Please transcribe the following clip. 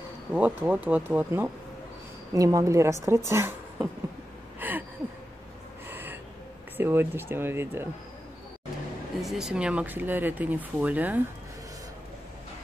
Вот, вот, вот, вот. Ну, не могли раскрыться к сегодняшнему видео. Здесь у меня максиллярия тенифолия.